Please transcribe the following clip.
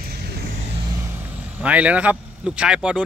มาอีกแล้วนะครับ ลูกชายปอดน